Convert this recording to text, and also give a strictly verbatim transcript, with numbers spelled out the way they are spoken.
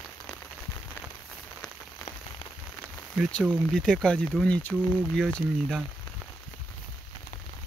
이쪽 밑에까지 논이 쭉 이어집니다.